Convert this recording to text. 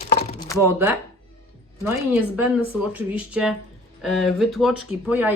Wodę. No i niezbędne są oczywiście wytłoczki po jajkach.